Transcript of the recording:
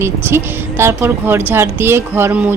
নিচ্ছি। তারপর ঘর ঝাড় দিয়ে ঘর।